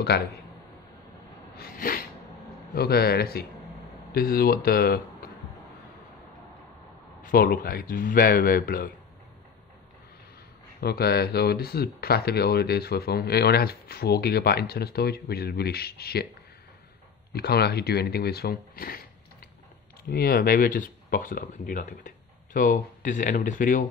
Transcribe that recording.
Gallery. Okay, let's see. This is what the phone looks like. It's very, very blurry. Okay, so this is practically all it is for a phone. It only has 4 GB internal storage, which is really shit. You can't actually do anything with this phone. Yeah, maybe I just box it up and do nothing with it. So this is the end of this video.